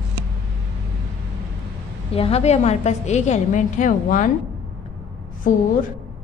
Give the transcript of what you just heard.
यहाँ पे हमारे पास एक एलिमेंट है 1 4।